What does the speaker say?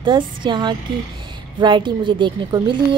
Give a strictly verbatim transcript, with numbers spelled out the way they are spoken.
ज़बरदस्त यहाँ की वैरायटी मुझे देखने को मिली है।